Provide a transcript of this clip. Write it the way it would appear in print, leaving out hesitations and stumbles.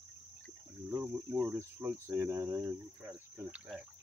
A little bit more of this float sand out of there, and we'll try to spin it back.